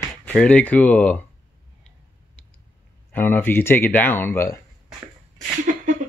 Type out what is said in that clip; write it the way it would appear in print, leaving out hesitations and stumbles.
Pretty cool. I don't know if you could take it down, but.